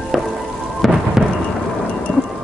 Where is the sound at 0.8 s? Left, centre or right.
Centre.